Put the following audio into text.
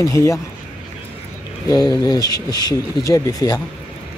هي الشيء الإيجابي فيها.